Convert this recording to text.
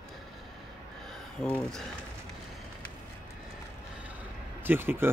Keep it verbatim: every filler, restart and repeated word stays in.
Вот. Техника.